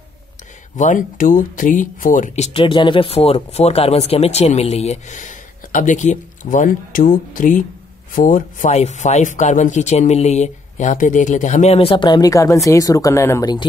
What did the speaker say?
1 2 3 4, straight जाने पे 4 carbon की हमें चेन मिल रही है। अब देखिए 1 2 3 4 5, 5 कार्बन की चेन मिल रही है। यहाँ पे देख लेते हैं, हमें हमेशा प्राइमरी कार्बन से ही शुरू करना है नंबरिंग, ठीक।